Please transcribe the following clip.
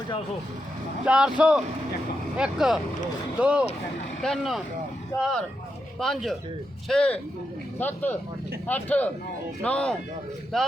400, 1, 2, 3, 4, 5, 6, 7, 8, 9, 10।